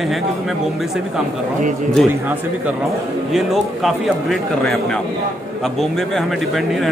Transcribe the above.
हैं, क्योंकि मैं बॉम्बे से भी काम कर रहा हूँ और यहाँ से भी कर रहा हूँ। ये लोग काफ़ी अपग्रेड कर रहे हैं अपने आप को। अब बॉम्बे पे हमें डिपेंड नहीं रहना।